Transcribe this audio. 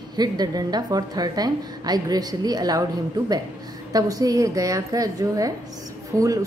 Hit the danda for third time. I graciously allowed him to beg. तब उसे ये गया का जो है फूल।